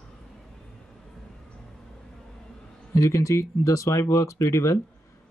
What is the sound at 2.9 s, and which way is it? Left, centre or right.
Speech, left.